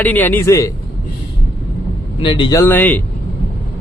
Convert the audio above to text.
ગાડી એની છે ને ડીઝલ નહીં.